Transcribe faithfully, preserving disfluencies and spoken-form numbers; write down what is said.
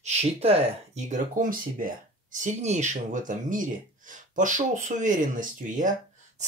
Считая игроком себя сильнейшим в этом мире, пошел с уверенностью я.